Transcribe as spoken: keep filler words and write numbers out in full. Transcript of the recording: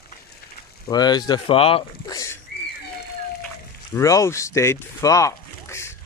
Where's the fox? Roasted fox.